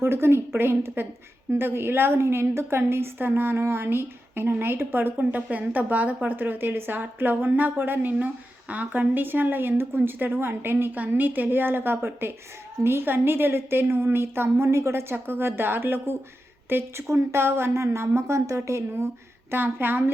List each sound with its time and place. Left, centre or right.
0.0 s a woman's voice: right
15.1 s a woman's voice: right
19.5 s a woman's voice: right